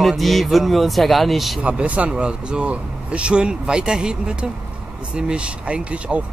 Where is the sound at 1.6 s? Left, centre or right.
Right.